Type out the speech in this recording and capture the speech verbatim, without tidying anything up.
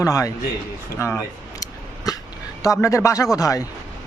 মনে হয়। জি জি। তো আপনাদের বাসা কোথায়?